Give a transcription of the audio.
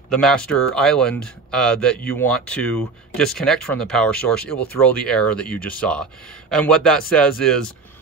The master island that you want to disconnect from the power source, it will throw the error that you just saw. And what that says is,